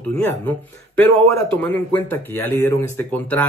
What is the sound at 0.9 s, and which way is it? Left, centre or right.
Speech, centre.